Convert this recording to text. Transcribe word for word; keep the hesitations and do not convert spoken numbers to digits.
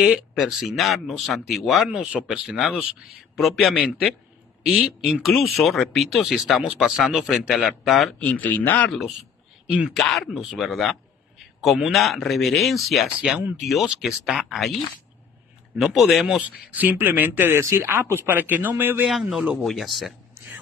Persinarnos, santiguarnos o persinarnos propiamente, y incluso, repito, si estamos pasando frente al altar, inclinarlos, hincarnos, ¿verdad? Como una reverencia hacia un Dios que está ahí. No podemos simplemente decir, ah, pues para que no me vean, no lo voy a hacer.